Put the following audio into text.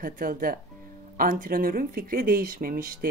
Katıldı. Antrenörün fikri değişmemişti.